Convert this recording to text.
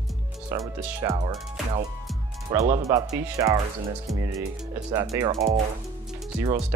Start with the shower. Now, what I love about these showers in this community is that they are all zero step.